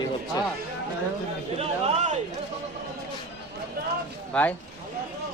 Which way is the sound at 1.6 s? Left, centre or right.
Right.